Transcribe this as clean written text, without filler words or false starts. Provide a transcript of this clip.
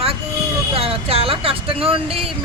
మాకు చాలా కష్టంగా ఉండి.